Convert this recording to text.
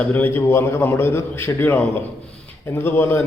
ശബരിമലയ്ക്ക് പോകാന്നൊക്കെ നമ്മുടെ ഒരു ഷെഡ്യൂളാണല്ലോ. എന്നതുപോലെ.